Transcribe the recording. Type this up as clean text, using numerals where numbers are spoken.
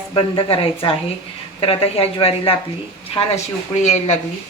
बंद करायचा आहे. तर आता ह्या ज्वारीला आपली छान अशी उकळी यायला लागली.